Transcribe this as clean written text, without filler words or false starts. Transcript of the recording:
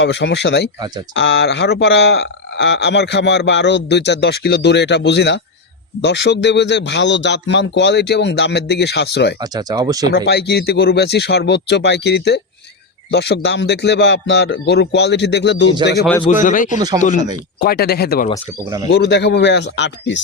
হবে, সমস্যা নাই। আচ্ছা আচ্ছা। আর হাড়োপাড়া আমার খামার বা আরো 2-4-10 কিলো দূরে এটা বুঝি না। দর্শক দেখবে যে ভালো জাতমান, কোয়ালিটি এবং দামের দিকে সাশ্রয়। আচ্ছা আচ্ছা, অবশ্যই আমরা পাইকারিতে গরু বেচি, সর্বোচ্চ পাইকারিতে। দর্শক দাম দেখলে বা আপনার গরুর কোয়ালিটি দেখলে, দুধ দেখে সবাই বুঝবে ভাই, কোনো সমস্যা নেই। কয়টা দেখাতে পারবো আজকে প্রোগ্রামে? গরু দেখাবো ভাই 8 পিস।